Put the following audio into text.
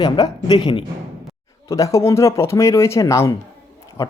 আমরা দেখে নিই। তো দেখো বন্ধুরা, প্রথমেই রয়েছে নাউন।